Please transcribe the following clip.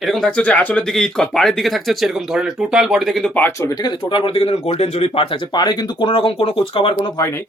এরকম থাকছে হচ্ছে আঁচলের দিকে ইটকত, পাড়ের দিকে থাকছে হচ্ছে এরকম ধরনের টোটাল বডিতে কিন্তু পাড় চলবে, ঠিক আছে? টোটাল বডিতে কিন্তু গোল্ডেন জরি পাড় থাকছে। পাড়ে কিন্তু কোনো রকম কোনো কোচকাবার কোনো ভয় নেই।